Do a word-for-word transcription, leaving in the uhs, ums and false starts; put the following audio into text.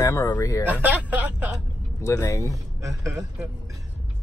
Grammar over here. Living.